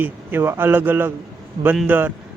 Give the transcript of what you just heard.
એવા અલગ અલગ બંદર.